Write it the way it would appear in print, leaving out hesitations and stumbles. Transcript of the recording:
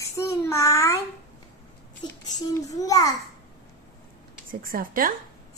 16 mine, 16 fingers. 6 after.